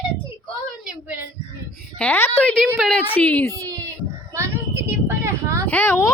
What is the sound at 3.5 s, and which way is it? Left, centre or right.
Speech, right.